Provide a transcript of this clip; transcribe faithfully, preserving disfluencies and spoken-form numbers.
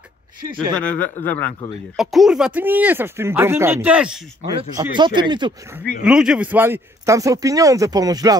Ty zaraz za, za bramką wyjdziesz. O kurwa, ty mnie nie strasz tymi A ty mnie bramkami. też nie Ale A co ty mi tu... Ludzie wysłali, tam są pieniądze ponoć dla